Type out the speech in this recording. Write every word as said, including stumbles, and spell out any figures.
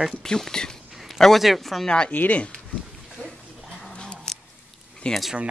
I puked. Or was it from not eating? Could be. I don't know. I think it's from